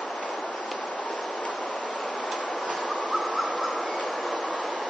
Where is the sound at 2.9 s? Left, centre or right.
Left.